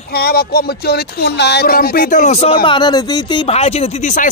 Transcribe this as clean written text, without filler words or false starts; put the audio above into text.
ផាបាទគាត់មួយជើងនេះធ្ងន់ដែរ 7-0បាទនៅនាទីទីប្រហែលជានាទីទី